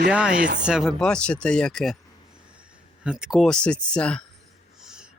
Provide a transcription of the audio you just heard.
Ляється, ви бачите, яке коситься.